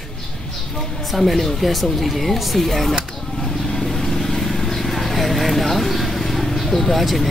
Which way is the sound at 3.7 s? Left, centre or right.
Centre.